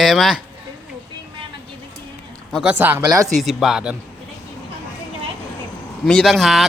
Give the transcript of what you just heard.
ไหม ซื้อหมูปิ้งแม่มากินสักทีเนี่ย มันก็สั่งไปแล้ว 40 บาทอัน จะได้กินไหม มีตั้งหาก